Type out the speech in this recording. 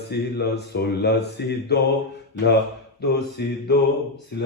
Si, la, sol, la, si, do, la, do, si, do, si, la.